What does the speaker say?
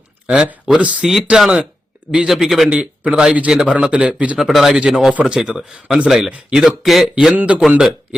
ഒരു സീറ്റാണ് ബിജെപിക്ക് വേണ്ടി പിണറായി വിജയന്റെ ഭരണത്തിൽ പിണറായി വിജയൻ ഓഫർ ചെയ്തത്. മനസ്സിലായില്ലേ? ഇതൊക്കെ എന്തുകൊണ്ട്?